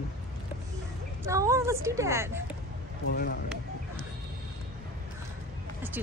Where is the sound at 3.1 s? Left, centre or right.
Left.